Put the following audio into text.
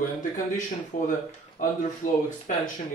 And the condition for the underflow expansion